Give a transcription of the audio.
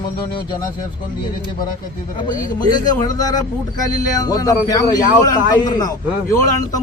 ಮುಂದೆ ನೀವು ಜನ ಸೇರ್ಸ್ಕೊಂಡು ಈ ರೀತಿ ಬರಾಕತ್ತಿದ್ರೆ. ಈಗ ಮಗಗೆ ಹೊಡೆದಾರ, ಬೂಟ್ ಕಾಲಿಲ್ಲ ಅಂದ್ರೆ ನಮ್ಮ ಓದ್ದಾರ ಅಂತಂದ್ರೆ ಯಾವ ಫ್ಯಾಮಿಲಿ ಏಳು ಅಣ್ಣ ತಾಯಿ? ತಮ್ಮಂದ್ರು ನಾವು. ಏಳು ಅಣ್ಣ.